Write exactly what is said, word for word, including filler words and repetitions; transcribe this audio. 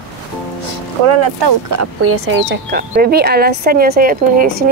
Korang nak tahu ke apa yang saya cakap? Maybe alasan yang saya tulis di sini.